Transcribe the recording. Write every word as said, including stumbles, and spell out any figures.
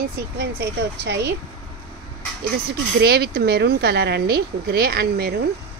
Sequence అయితే వచ్చాయి. ఇది వచ్చరికి grey with maroon colour అండి, grey and maroon.